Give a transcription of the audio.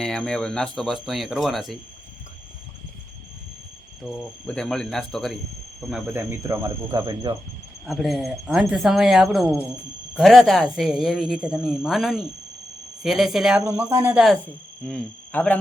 અમે હવે નાસ્તો બાસ્તો અહીંયા કરવાના છીએ, તો બધા મળીને નાસ્તો કરીએ. અમે બધા મિત્રો અમારે ભૂખાભાઈ જો. આપણે અંત સમયે આપણું ઘર જ આ છે એવી રીતે તમે માનો નહીં, છેલ્લે છેલ્લે આપણું મકાન જ આ છે. આપણા.